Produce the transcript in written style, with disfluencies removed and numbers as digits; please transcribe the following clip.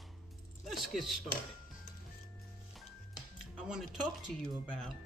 Let's get started. I want to talk to you about